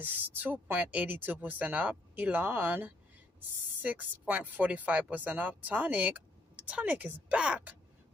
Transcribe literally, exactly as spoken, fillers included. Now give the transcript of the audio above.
two point eight two percent up. Elon, six point four five percent up. Tonic, Tonic is back.